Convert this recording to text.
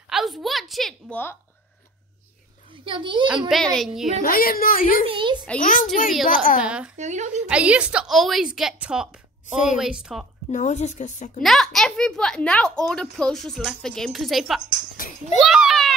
I was watching what? I'm better than you. No, you're not. I used to be a lot better. I used to always get top. Same. Always top. No, I just get second. Now all the pros just left the game because they thought. What?